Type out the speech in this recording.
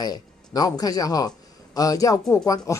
然后我们看一下哈，要过关哦。